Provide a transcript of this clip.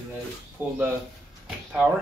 Pull the power.